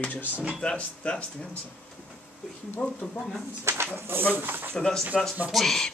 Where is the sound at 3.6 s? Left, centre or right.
Right.